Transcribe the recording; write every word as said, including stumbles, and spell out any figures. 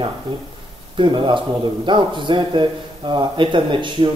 Пример, аз мога да ви дам, ако си вземете uh, Ethernet Shield.